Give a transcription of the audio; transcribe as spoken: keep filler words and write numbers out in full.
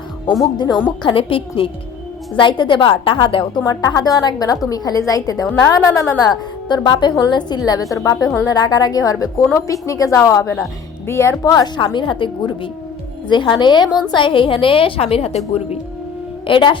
অমুক দিনে অমুকখানে পিকনিক যাইতে দেবা, টাহা দেও, তোমার টাহা দেওয়া লাগবে না, তুমি খালি যাইতে দেও। না না না না না, তোর বাপে হলনে চিল্লাবে, তোর বাপে হলনে রাগারাগি হরবে, কোনো পিকনিকে যাওয়া হবে না। বিয়ার পর স্বামীর হাতে ঘুরবি, যেখানে মন চায় সেইখানে স্বামীর হাতে ঘুরবি। এটা।